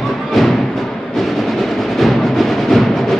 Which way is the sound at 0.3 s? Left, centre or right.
Centre.